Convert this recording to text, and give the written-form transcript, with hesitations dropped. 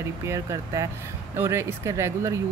Repair करता है। और इसके रेगुलर यूज़।